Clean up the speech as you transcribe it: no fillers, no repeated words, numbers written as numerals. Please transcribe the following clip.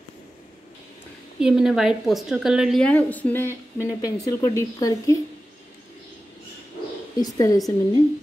ये मैंने white poster colour लिया है, उसमें मैंने पेंसिल को डिप करके इस तरह से मैंने।